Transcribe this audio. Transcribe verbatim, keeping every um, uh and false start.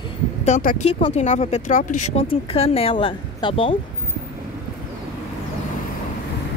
Tanto aqui quanto em Nova Petrópolis, quanto em Canela, tá bom?